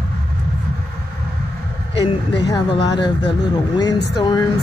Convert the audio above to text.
And they have a lot of the little windstorms.